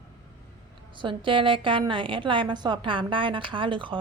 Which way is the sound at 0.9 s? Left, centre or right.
Right.